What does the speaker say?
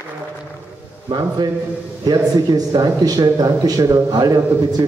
Manfred, herzliches Dankeschön, Dankeschön an alle und der Bezirk.